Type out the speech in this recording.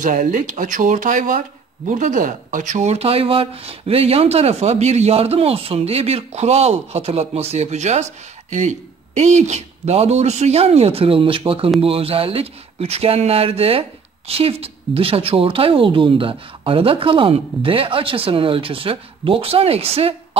Özellik açıortay var. Burada da açıortay var ve yan tarafa bir yardım olsun diye bir kural hatırlatması yapacağız. Eğik, daha doğrusu yan yatırılmış, bakın bu özellik. Üçgenlerde çift dış açıortay olduğunda arada kalan D açısının ölçüsü 90 eksi